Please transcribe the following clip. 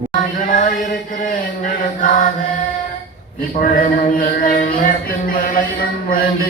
பாவிகளாயிருக்கிற எங்களுக்காக இப்பொழுதும் எங்கள் இறப்பின் வேளையிலும் வேண்டிக்.